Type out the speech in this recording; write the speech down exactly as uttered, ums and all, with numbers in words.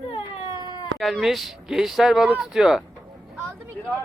Gelmiş. Gençler balık tutuyor. Aldım iki.